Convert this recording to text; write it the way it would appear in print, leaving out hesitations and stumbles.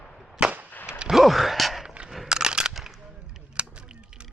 Uff.